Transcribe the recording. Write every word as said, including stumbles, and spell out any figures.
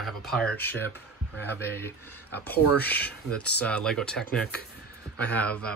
I have a pirate ship. I have a, a Porsche that's uh, Lego Technic. I have uh,